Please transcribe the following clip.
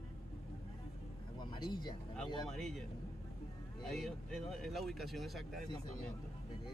Agua Amarilla. Agua Amarilla. Ahí es la ubicación exacta del campamento. Señor.